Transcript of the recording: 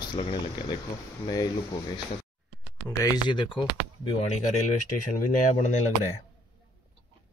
लगने लग गया, देखो नया ही लुक हो गया इसका। गाइस ये देखो भिवानी का रेलवे स्टेशन भी नया बनने लग रहा है।